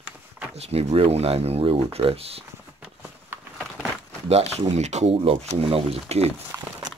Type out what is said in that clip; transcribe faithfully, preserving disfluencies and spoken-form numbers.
That's my real name and real address. That's all my court logs from when I was a kid.